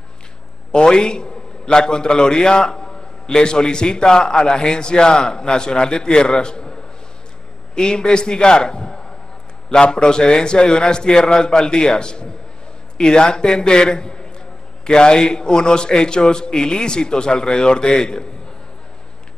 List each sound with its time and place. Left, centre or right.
0.7 s a man's voice: left